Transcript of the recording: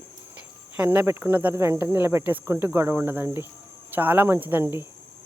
Henna పెట్టుకున్న తర్వాత వెంటనే ఇలా పెట్టేసుకుంటే గొడవ ఉండదండి, చాలా మంచిదండి.